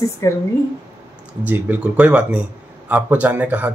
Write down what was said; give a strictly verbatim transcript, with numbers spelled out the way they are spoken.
कोशिश करूंगी। जी बिल्कुल, कोई बात नहीं, आपको जानने का हक।